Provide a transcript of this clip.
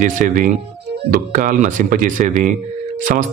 చేసేది, దుఃఖాలు నశింపజేసేది, సమస్త.